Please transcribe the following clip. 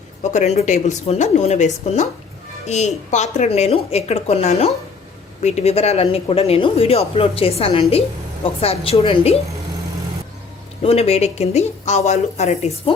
ఒక 2 టేబుల్ స్పూన్ల నూనె వేసుకుందాం. ఈ పాత్ర నేను ఎక్కడ కొన్నానో వీటి వివరాలన్నీ కూడా నేను వీడియో అప్లోడ్ చేశానండి, ఒకసారి చూడండి. నూనె వేడెక్కింది. ఆవాలు అర టీ స్పూన్.